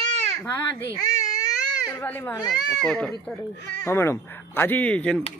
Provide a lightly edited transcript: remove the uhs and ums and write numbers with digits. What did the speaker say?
ଭାମାଡି। ସୁରବାଲି ମହାନନ୍ଦ। କହ ତ। ହଁ ମ୍ୟାଡ଼ାମ୍, ଆଜି ଯେନ୍।